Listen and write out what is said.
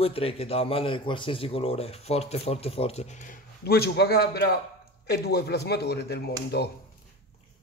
2-3 che dà mana di qualsiasi colore, forte forte forte. Due Chupacabra e due Plasmatore del mondo.